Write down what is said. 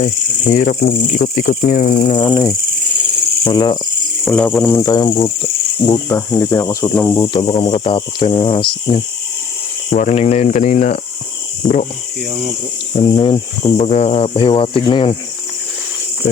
Eh, hirap mag-ikot-ikot ngayon na ano eh. Wala pa naman tayong buta. Hindi tayo nakasuot ng buta. Baka makatapak tayo ng ahas. Yun. Warning na yun kanina, bro. Kaya nga, bro. Ano na yun? Kumbaga pahiwatig na yun.